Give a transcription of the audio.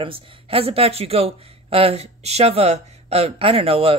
How's about you go shove I don't know,